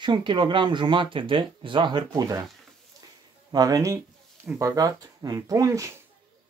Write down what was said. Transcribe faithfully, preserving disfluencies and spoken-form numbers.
Și un kilogram jumate de zahăr pudră. Va veni băgat în pungi.